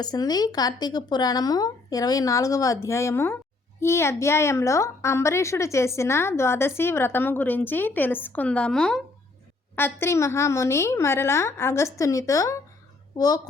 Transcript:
కార్తీక పురాణము 24వ అధ్యాయము. ఈ అధ్యాయంలో అంబరీషుడు చేసిన ద్వాదశి వ్రతము గురించి తెలుసుకుందాము. అత్రి మహాముని మరల అగస్త్యునితో, ఓ.